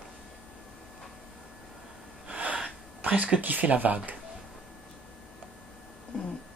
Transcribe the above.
Prèsk ki fé la vag.